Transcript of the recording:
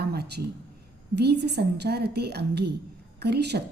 रामाची. वीज संचारते अंगी करी.